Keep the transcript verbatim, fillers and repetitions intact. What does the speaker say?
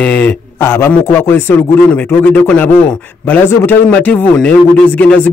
Abamu ku bakozesa oluguudo luno be twogeddeko nabo balaze obutali bumativu n'enguudo ezigenda.